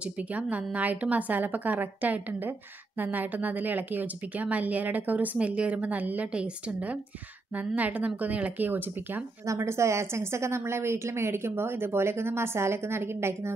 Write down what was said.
യോജിപ്പിക്കാം. നന്നായിട്ട് മസാല ഇപ്പോൾ കറക്റ്റായിട്ടുണ്ട്. നന്നായിട്ടൊന്ന് അതിൽ ഇളക്കി യോജിപ്പിക്കാം. മല്ലിയിലയുടെ ഒക്കെ ഒരു സ്മെല്ല് വരുമ്പോൾ നല്ല ടേസ്റ്റ് ഉണ്ട്. നന്നായിട്ട് നമുക്കൊന്ന് ഇളക്കി യോജിപ്പിക്കാം. നമ്മുടെ സോയാ ചങ്ക്സ് ഒക്കെ നമ്മളെ വീട്ടിൽ മേടിക്കുമ്പോൾ ഇതുപോലെയൊക്കെ ഒന്ന് മസാലയൊക്കെ ഒന്ന് ഇടയ്ക്ക് ഉണ്ടാക്കി.